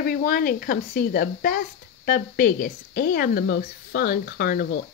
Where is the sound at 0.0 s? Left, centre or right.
Left.